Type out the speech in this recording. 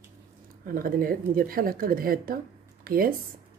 أنا غادي ندير بحال هكا قد هذا قياس.